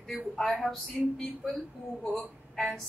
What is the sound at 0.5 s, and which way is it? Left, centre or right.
A woman's voice, centre.